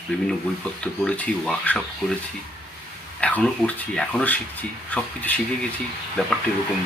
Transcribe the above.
বিভিন্ন বইপত্র পড়েছি, ওয়ার্কশপ করেছি, এখনও পড়ছি, এখনও শিখছি, সব কিছু শিখে গেছি ব্যাপারটা এরকম।